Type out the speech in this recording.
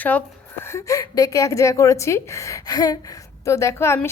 সব ডেকে এক জায়গা করেছি। তো দেখো আমি।